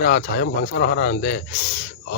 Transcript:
자연 방사를 하라는데.